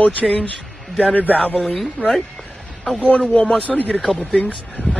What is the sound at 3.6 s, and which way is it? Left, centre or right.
Speech, left.